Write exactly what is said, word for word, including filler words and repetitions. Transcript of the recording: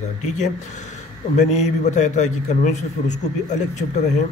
ठीक है। मैंने ये भी बताया था कि कन्वेंशनल फ्लोरोस्कोपी अलग चैप्टर है।